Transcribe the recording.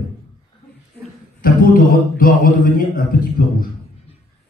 Ta peau doit redevenir un petit peu rouge.